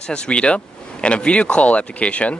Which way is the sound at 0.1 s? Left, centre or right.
Left.